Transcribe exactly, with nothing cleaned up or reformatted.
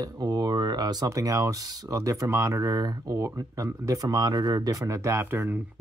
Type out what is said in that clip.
Or uh, something else, a different monitor, or um, different monitor, different adapter, and